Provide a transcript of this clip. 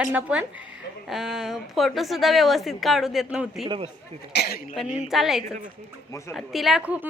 पण फोटोसुद्धा व्यवस्थित काढू देत नव्हती, पण चालायचंच. तिला खूप.